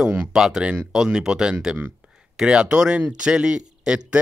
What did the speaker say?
Deum Patrem omnipotentem, Creatorem caeli et